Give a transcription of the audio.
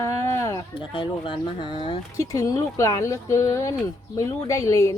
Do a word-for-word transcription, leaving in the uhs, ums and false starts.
อยากให้ลูกหลานมาหา คิดถึงลูกหลานเหลือเกิน ไม่รู้ได้เหลน